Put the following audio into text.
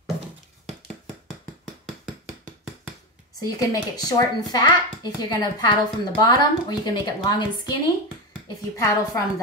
So you can make it short and fat if you're gonna paddle from the bottom, or you can make it long and skinny if you paddle from